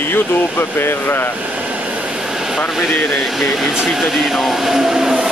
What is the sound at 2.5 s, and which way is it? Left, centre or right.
Speech, centre.